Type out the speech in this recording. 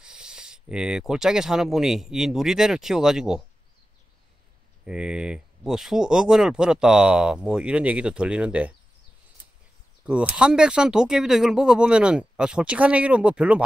예, 골짜기 사는 분이 이 누리대를 키워가지고 예, 뭐 수억 원을 벌었다 뭐 이런 얘기도 들리는데, 그 함백산 도깨비도 이걸 먹어보면은 솔직한 얘기로 뭐 별로